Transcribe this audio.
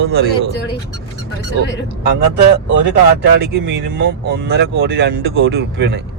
അറിയോ? അങ്ങനത്തെ ഒരു കാറ്റാടിക്ക് മിനിമം 1.5 കോടി 2 കോടി ഉറുപ്പ്യാണ്.